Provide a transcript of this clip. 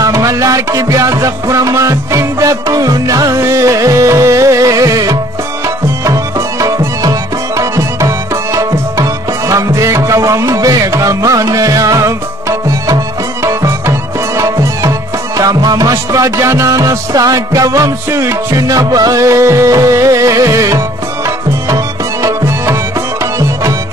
ملار کې بیا زه خورم تیندکونه. غم دې کوم بې غمه نه یم، تمامه شپه جانانه ستا کوم سوچونه.